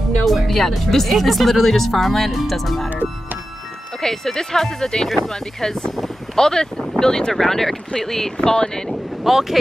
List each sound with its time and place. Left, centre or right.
0.5 s speech: centre
4.0 s speech: centre
8.4 s speech: left
9.2 s speech: centre